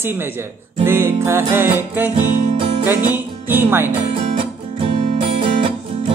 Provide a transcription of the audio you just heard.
सी major, देखा है कहीं कहीं ई माइनर।